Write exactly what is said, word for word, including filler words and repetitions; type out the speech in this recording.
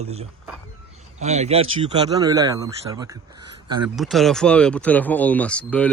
Diyeceğim. Ha, gerçi yukarıdan öyle ayarlamışlar bakın. Yani bu tarafa ve bu tarafa olmaz. Böyle.